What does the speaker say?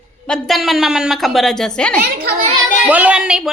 બધાને મનમાં મનમાં ખબર જ હશે ને? બોલવાનું નહીં.